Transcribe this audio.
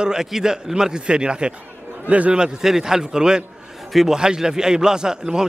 أكيد المركز الثاني الحقيقة لازم المركز الثاني يتحل في القروان، في بوحجله، في اي بلاصة، المهم.